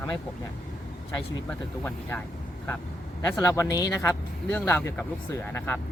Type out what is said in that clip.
ำให้ผมเนี่ย ใช้ชีวิตมาถึงทุกวันนี้ได้ครับ และสำหรับวันนี้นะครับเรื่องราวเกี่ยวกับลูกเสือนะครับ